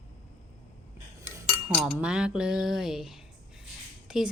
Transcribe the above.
หอมมากเลย ที่